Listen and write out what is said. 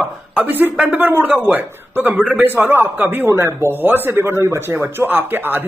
अभी सिर्फ pen paper mode का हुआ है, तो कंप्यूटर बेस वालों आपका भी होना है। बहुत से पेपर अभी बचे हैं बच्चों, आपके आधे।